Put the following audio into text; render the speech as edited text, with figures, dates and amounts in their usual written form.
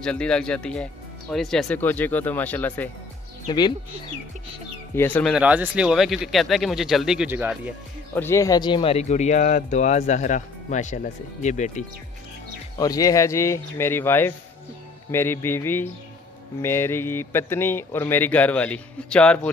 जल्दी लग जाती है। और इस जैसे कोजे को तो माशाल्लाह से नबील ये असल में नाराज़ इसलिए हुआ है क्योंकि कहता है कि मुझे जल्दी क्यों जगा दिया। और ये है जी हमारी गुड़िया दुआ ज़हरा माशाल्लाह से, ये बेटी। और ये है जी मेरी वाइफ, मेरी बीवी, मेरी पत्नी और मेरी घर वाली, चार पूरी।